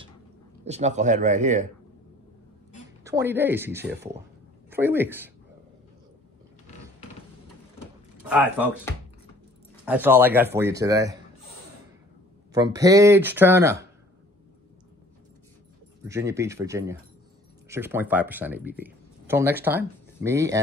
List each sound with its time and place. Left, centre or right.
0.7 s speech: centre
3.0 s speech: centre
3.9 s speech: right
4.6 s speech: centre
8.2 s speech: centre
12.5 s speech: centre
16.0 s speech: centre